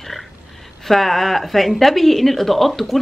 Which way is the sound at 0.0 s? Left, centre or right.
Centre.